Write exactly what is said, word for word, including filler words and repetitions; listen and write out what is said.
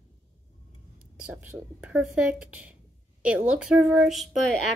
It's absolutely perfect. It looks reversed, but